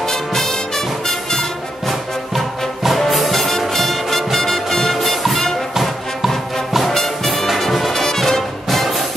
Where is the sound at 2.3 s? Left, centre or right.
Centre.